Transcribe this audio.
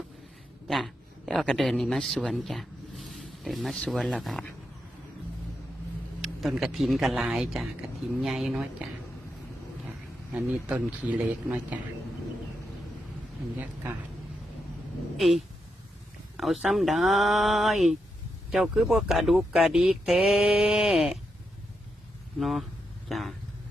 จ้ะ แล้วก็เดินนี่มาสวนจ้ะ เดินมาสวนแล้วก็ ต้นกระถินก็หลายจ้ะ กระถินใหญ่เนาะจ้ะ จ้ะ อันนี้ต้นขี้เหล็กเนาะจ้ะ บรรยากาศ เอ้ย เอาซ้ำได้ เจ้าคือบ่กระดุกกระดิกแท้ เนาะจ้ะ